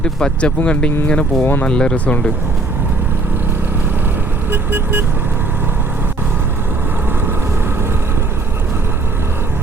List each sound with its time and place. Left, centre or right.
0.0 s speech: centre
1.4 s speech: left
1.6 s speech: centre
4.5 s vehicle: right